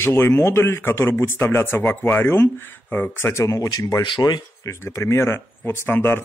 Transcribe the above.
Жилой модуль, который будет вставляться в аквариум. Кстати, он очень большой. То есть, для примера, вот стандарт.